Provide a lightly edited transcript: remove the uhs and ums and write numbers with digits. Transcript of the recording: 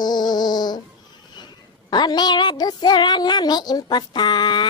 और मेरा दूसरा नाम है इम्पोस्टर।